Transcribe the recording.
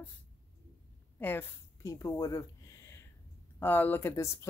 If people would have, look at this.